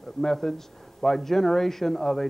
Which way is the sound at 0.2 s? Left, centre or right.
Centre.